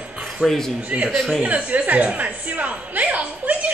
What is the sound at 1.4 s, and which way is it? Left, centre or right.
Speech, right.